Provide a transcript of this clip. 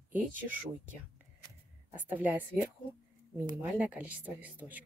и чешуйки, оставляя сверху минимальное количество листочков.